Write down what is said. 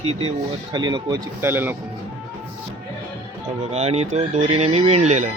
की ते वर खाली नको, चिकटायला नको म्हणून. हा बघा, आणि तो दोरीने मी विणलेला आहे.